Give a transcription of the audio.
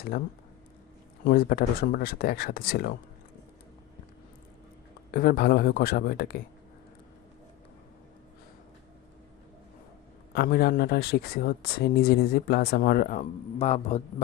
মরিচ বাটা রসুন বাটার সাথে একসাথে ছিল। এবার ভালোভাবে কষাবো এটাকে। আমি রান্নাটা শিখছি হচ্ছে নিজে নিজে, প্লাস আমার।